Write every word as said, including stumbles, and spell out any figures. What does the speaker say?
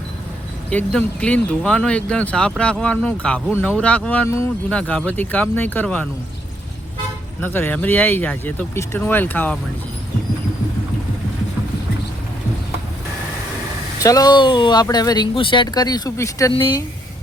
એકદમ ક્લીન ધોવાનો, એકદમ સાફ રાખવાનું, ગાભું નવું રાખવાનું, જૂના ગાભાથી કામ નહીં કરવાનું, નકર હેમરી આવી જાય છે તો પિસ્ટન ઓઇલ ખાવા મળશે. ચલો, આપણે હવે રીંગુ સેટ કરીશું પિસ્ટનની.